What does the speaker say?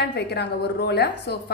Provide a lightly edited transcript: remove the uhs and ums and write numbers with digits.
வைக்கிறாங்க ஒரு ரோல. ஸோ.